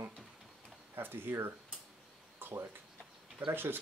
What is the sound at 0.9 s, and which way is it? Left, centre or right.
Speech, right.